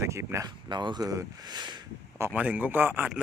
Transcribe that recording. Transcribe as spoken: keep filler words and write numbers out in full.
สคริปต์นะ เราก็คือ ออกมาถึงก็ก็อัด